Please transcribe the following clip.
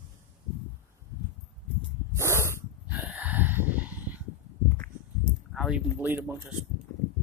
I'll even delete a bunch of